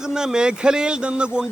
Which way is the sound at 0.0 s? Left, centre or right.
Centre.